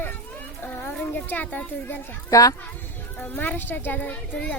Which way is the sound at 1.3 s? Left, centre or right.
Left.